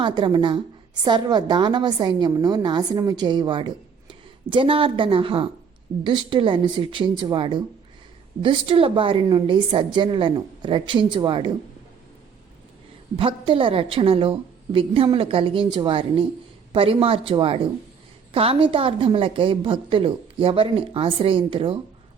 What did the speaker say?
మాత్రమున సర్వ దానవ సైన్యమును నాశనము చేయువాడు. జనార్దనః దుష్టులను శిక్షించువాడు, దుష్టుల బారి నుండి సజ్జనులను రక్షించువాడు, భక్తుల రక్షణలో విఘ్నములు కలిగించు వారిని పరిమార్చువాడు, కామితార్థములకై భక్తులు ఎవరిని ఆశ్రయింతురో.